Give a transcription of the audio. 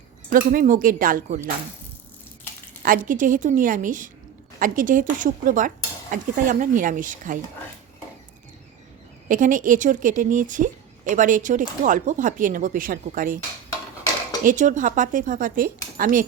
প্রথমে মুগের ডাল করলাম। আজকে যেহেতু নিরামিষ, আজকে যেহেতু শুক্রবার, আজকে তাই আমরা নিরামিষ খাই। এখানে এঁচোড় কেটে নিয়েছি। এবার এঁচোড় একটু অল্প ভাপিয়ে নেব প্রেশার কুকারে। এঁচোড় ভাপাতে ভাপাতে আমি।